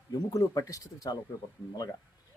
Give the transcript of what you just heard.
ఎముకలు పటిష్టతకు చాలా ఉపయోగపడుతుంది ములగ.